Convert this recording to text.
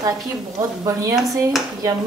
ताकि बहुत बढ़िया से यम्मी।